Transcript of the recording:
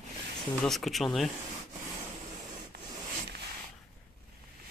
Jestem zaskoczony.